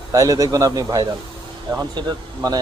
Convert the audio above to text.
তাইলে দেখবেন আপনি ভাইরাল। এখন সেটা মানে।